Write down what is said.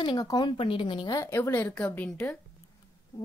நீங்கள் கவுண்ட் பண்ணிவிடுங்க, நீங்கள் எவ்வளோ இருக்குது அப்படின்ட்டு.